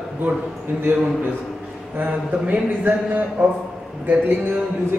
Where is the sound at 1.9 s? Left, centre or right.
Right.